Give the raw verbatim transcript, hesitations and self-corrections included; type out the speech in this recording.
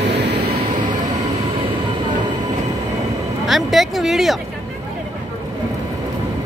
I'm taking video.